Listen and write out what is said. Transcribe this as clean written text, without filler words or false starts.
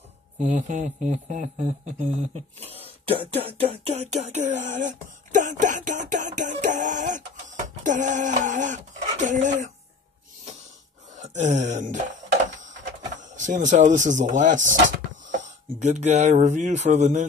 And seeing as how this is the last good guy review for the Ninja